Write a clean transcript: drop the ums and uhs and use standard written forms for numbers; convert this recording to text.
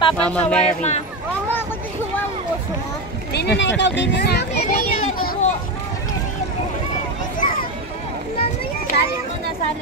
Mama Mary. Mama, ako Dini na ikaw, dini na. Upo din yan, upo. Salin mo na, salin.